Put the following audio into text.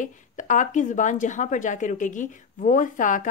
तो आपकी ज़ुबान जहाँ पर जाके रुकेगी वो सा का।